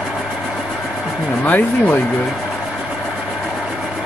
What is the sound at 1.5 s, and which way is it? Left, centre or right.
Speech, left.